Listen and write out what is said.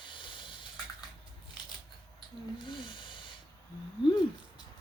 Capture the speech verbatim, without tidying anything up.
อืม